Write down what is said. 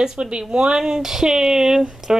This would be 1, 2, 3,